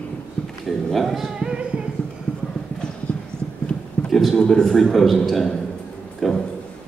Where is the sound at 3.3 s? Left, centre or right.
Centre.